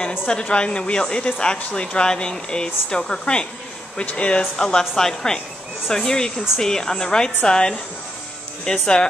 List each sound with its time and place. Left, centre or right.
0.3 s speech: centre